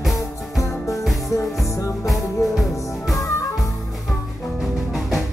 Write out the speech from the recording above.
Have to find myself somebody else.